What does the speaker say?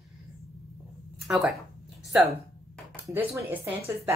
Okay, so this one is Santa's